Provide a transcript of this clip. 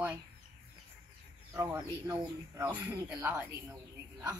យប្រុសឌីនោមនេះប្រុសកន្លោះឌីនោមនេះកន្លោះ។